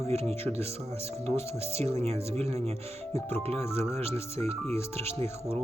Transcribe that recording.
Неймовірні чудеса, свідоцтва, зцілення, звільнення від проклять, залежностей і страшних хвороб.